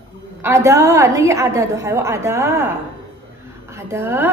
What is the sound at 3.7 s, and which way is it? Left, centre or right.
Speech, centre.